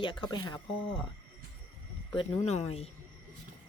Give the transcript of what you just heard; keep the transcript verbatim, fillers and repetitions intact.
อยากเข้าไปหาพ่อ เปิดหนูหน่อย